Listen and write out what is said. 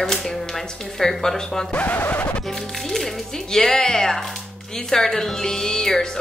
Everything reminds me of Harry Potter's wand. Let me see, let me see. Yeah! These are the layers.